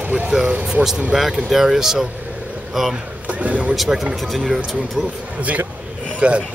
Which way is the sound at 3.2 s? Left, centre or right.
Right.